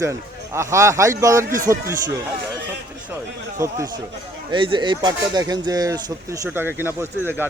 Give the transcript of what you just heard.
Height বাজার কি 3600? 3600। এই যে এই পাটটা দেখেন যে 3600 টাকা কিনা পড়ছে। যে।